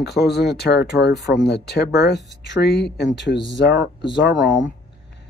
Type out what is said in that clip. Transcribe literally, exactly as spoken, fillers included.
Enclosing the territory from the Teberith tree into Zar- Zarom.